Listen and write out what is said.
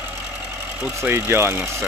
Тут все ідеально все.